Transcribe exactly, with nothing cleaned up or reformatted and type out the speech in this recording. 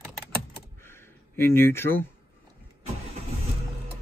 In neutral.